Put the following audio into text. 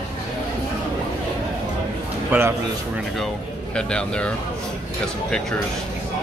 But after this, we're gonna go head down there, get some pictures.